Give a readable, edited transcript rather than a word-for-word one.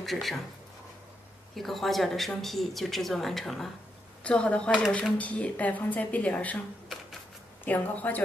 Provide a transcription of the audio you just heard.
纸上，一个花卷的生坯就制作完成了。做好的花卷生坯摆放在壁帘上，两个花卷。